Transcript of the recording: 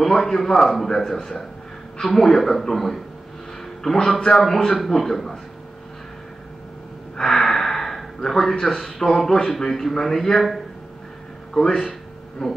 Воно і в нас буде це все. Чому я так думаю? Тому що це мусить бути в нас. Виходячи з того досвіду, який в мене є, колись, ну,